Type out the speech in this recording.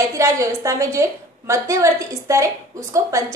पंचायती राज व्यवस्था में जो एक मध्यवर्ती स्तर है उसको